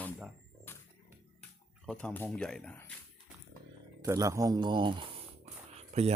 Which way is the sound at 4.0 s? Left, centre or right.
Centre.